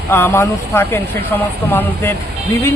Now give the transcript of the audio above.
মানুষ থাকেন সেই সমস্ত মানুষদের বিভিন্ন।